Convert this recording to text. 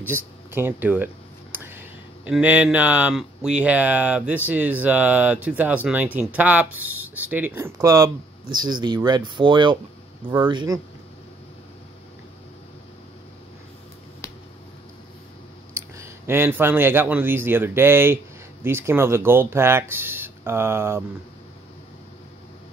Just can't do it. And then we have, this is 2019 Topps Stadium Club. This is the red foil version. And finally, I got one of these the other day. These came out of the gold packs.